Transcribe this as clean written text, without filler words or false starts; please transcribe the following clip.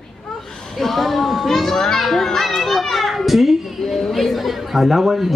¿Sí? Al agua.